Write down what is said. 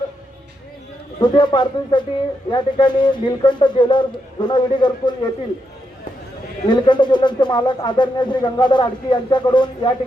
द्वितीय पारितोषिकसाठी या ठिकाणी नीलकंठ ज्वेलर्स, जुना विडी घरकुल येथील नीलकंठ ज्वेलर्सचे मालक आदरणीय श्री गंगाधर आडकी यांच्याकडून या ठिकाणी.